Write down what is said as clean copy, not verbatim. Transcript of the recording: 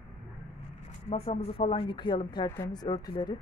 Masamızı falan yıkayalım tertemiz, örtüleri.